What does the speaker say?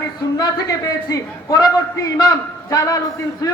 সুন্নাহ থেকে পেয়েছি। পরবর্তী ইমাম জালালউদ্দিন।